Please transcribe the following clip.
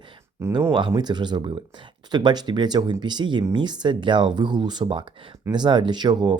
Ну, а ми це вже зробили. Тут, як бачите, біля цього NPC є місце для вигулу собак. Не знаю, для чого.